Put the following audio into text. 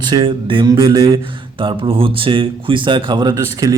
দেমবেলে, তারপর হচ্ছে খুইসা খাবারাটাস।